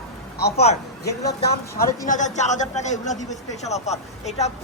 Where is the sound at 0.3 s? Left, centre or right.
Left.